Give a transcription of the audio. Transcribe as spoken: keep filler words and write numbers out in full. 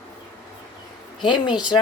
हे मिश्रण.